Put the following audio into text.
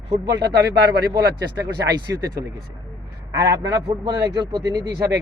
ফুটবলটা তো আমি বারবারই বলার চেষ্টা করছি, আইসিইউতে চলে গেছে। আর আপনারা ফুটবলের একজন প্রতিনিধি হিসাবে।